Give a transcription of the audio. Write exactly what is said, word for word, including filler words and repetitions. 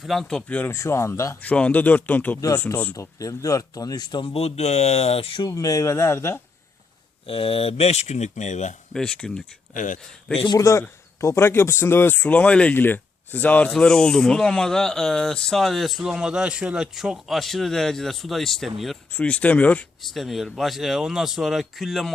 Falan topluyorum şu anda. Şu anda dört ton topluyorsunuz. dört ton topluyorum. dört ton, üç ton. Bu e, şu meyveler de beş günlük meyve. beş günlük. Evet. beş Peki burada günlük. toprak yapısında ve sulama ile ilgili size artıları oldu mu? Sulamada e, sadece sulamada şöyle çok aşırı derecede su da istemiyor. Su istemiyor. İstemiyor. Baş, e, ondan sonra külle.